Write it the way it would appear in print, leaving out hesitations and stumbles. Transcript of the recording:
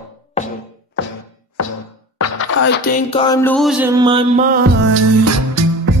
I think I'm losing my mind.